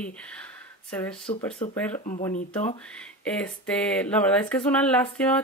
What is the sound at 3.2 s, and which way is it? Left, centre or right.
Speech, centre.